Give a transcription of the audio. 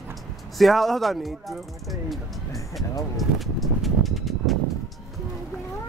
Sí, eso está nítido.